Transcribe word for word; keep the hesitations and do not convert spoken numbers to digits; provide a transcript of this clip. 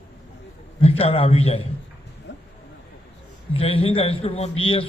વિચાર આવી જાય. જય હિન્દ હાઈસ્કૂલમાં બીએસ.